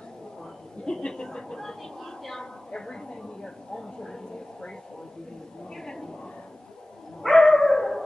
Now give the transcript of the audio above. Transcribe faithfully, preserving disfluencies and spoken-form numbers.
Everything he gets, almost everything he gets praised for is using his nose.